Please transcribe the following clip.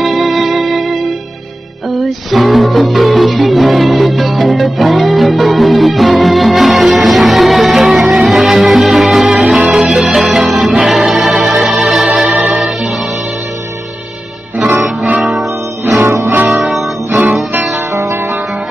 Oh, sang putri hanya dapat.